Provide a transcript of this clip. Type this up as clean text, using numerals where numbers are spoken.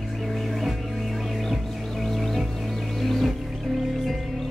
(no speech)